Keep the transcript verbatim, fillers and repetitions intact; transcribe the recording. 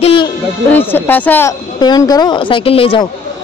पैसा पेमेंट करो, साइकिल ले जाओ।